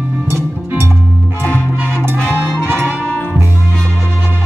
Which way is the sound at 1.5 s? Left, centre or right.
Centre.